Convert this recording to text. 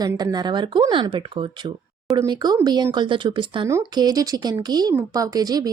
గంటన్నర వరకు నానబెట్టుకోవచ్చు. ఇప్పుడు మీకు బియ్యం కొలత చూపిస్తాను. కేజీ చికెన్కి 3/4 కేజీ.